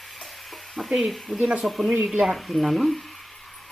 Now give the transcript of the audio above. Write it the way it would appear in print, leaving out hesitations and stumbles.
ಮತ್ತು ಈ ಪುದೀನ ಸೊಪ್ಪನ್ನು ಈಗಲೇ ಹಾಕ್ತೀನಿ ನಾನು.